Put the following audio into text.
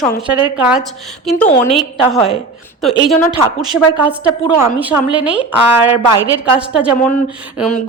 সংসারের কাজ কিন্তু অনেকটা হয়। তো এই জন্য ঠাকুর সেবার কাজটা পুরো আমি সামলে নেই, আর বাইরের কাজটা যেমন।